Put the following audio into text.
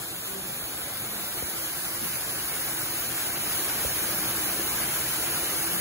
(no speech)